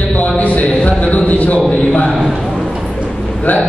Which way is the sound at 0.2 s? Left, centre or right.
Left.